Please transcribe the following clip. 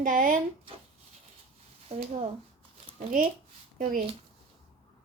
다음 여기서 여기 여기.